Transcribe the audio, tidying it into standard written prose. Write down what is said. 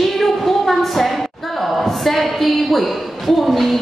Giro, comencem, galop, 7 i 8, 1 i